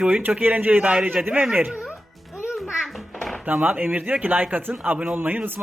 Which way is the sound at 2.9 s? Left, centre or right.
Centre.